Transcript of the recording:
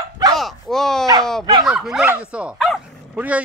야, 와, 보리가 그냥 이겼어. 보리가.